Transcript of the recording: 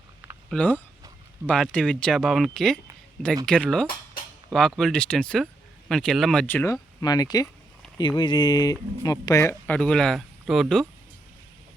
లో భారతీయ విద్యాభవన్కి దగ్గరలో walkable distance మనకి ఇళ్ళ మధ్యలో మనకి ఇది 30 అడుగుల రోడ్డు.